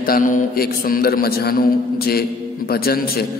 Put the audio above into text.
મહેતાનું એક સુંદર મજાનું જે ભજન છે.